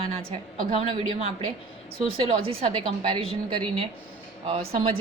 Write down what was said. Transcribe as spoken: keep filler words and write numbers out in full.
છે. અગાઉના વિડીયોમાં આપણે સોશિયોલોજી સાથે કમ્પેરિઝન કરીને સમજ્યા.